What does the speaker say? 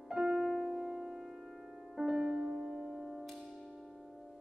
(no speech)